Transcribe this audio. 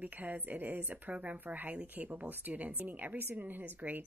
Because it is a program for highly capable students, meaning every student in his grade.